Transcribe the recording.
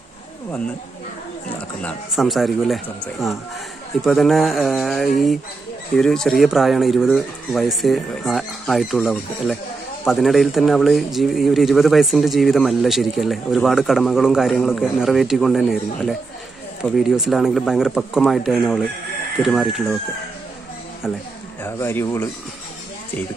വന്ന് ഇതാക്കുന്നതാണ്. സംസാരിക്കും അല്ലേ? സംസാരിക്കും. ഇപ്പോൾ തന്നെ ഈ ഒരു ചെറിയ പ്രായമാണ്, 20 വയസ്സ് ആയിട്ടുള്ളവർക്ക് അല്ലേ? അപ്പം അതിനിടയിൽ തന്നെ അവൾ ഈ ഒരു 20 വയസ്സിന്റെ ജീവിതമല്ല ശരിക്കും അല്ലേ? ഒരുപാട് കടമകളും കാര്യങ്ങളൊക്കെ നിറവേറ്റിക്കൊണ്ട് തന്നെയായിരുന്നു അല്ലേ? ഇപ്പോൾ വീഡിയോസിലാണെങ്കിലും ഭയങ്കര പക്വമായിട്ടായിരുന്നു അവൾ പെരുമാറിയിട്ടുള്ളതൊക്കെ അല്ലേ? എല്ലാ കാര്യവും ചെയ്തു.